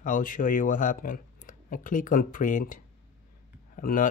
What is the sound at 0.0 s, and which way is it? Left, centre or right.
Speech, left.